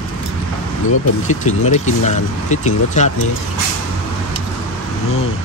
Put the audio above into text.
หรือว่าผมคิดถึงไม่ได้กินนานคิดถึงรสชาตินี้